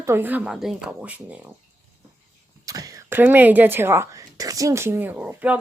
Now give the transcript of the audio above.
또 이렇게 만드니까 멋있네요. 그러면 이제 제가 특징 기믹으로 뼈.